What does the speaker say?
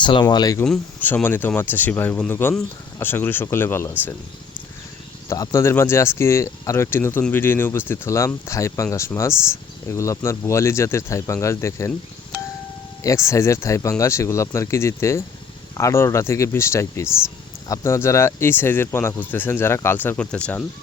আসসালামু আলাইকুম সম্মানিত মাছ চাষি ভাই বন্ধুগণ, আশা করি সকলে ভালো আছেন। তো আপনাদের মাঝে আজকে আরও একটি নতুন ভিডিও নিয়ে উপস্থিত হলাম। থাই পাঙ্গাস মাছ, এগুলো আপনার বোয়ালি জাতের থাই পাঙ্গাস। দেখেন এক সাইজের থাই পাঙ্গাস, এগুলো আপনার কেজিতে 18টা থেকে 20টাই পিস। আপনারা যারা এই সাইজের পোনা খুঁজতেছেন, যারা কালচার করতে চান,